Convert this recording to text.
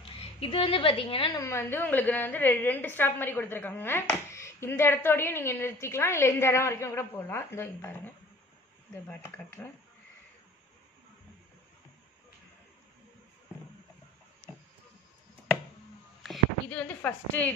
இது வந்து பார்த்தீங்கன்னா நம்ம வந்து உங்களுக்கு நான் வந்து ரெண்டு ஸ்டாப் மாதிரி கொடுத்துருக்காங்க. இந்த இடத்தோடையும் நீங்கள் நிறுத்திக்கலாம், இல்லை இந்த இடம் வரைக்கும் கூட போகலாம். இந்த இங்க பாருங்கள், இந்த பாட்டு காட்டுறேன். இது வந்து ஃபஸ்ட்டு.